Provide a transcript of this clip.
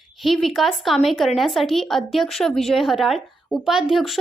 ही विकास कामे करण्यासाठी अध्यक्ष विजय हराळ, उपाध्यक्ष.